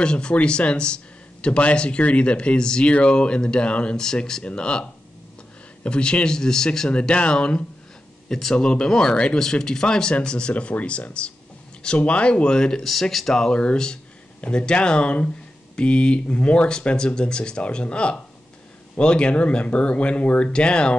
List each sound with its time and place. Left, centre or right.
0.0 s speech: centre
5.9 s speech: left
8.3 s speech: centre
13.5 s speech: centre